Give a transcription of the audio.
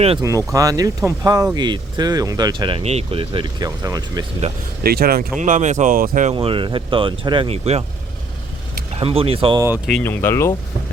등록한 1톤 파워게이트 용달 차량이 입고돼서 이렇게 영상을 준비했습니다. 네, 이 차량 경남에서 사용을 했던 차량이고요. 한 분이서 개인 용달로